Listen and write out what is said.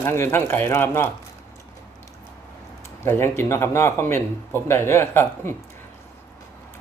ทั้งเงินทั้งไก่เนาะครับเนาะ แต่ยังกินเนาะครับเนาะคอมเมนต์ผมได้เด้อครับ